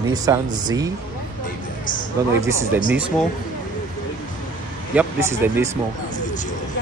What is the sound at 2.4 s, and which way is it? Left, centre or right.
Speech, centre.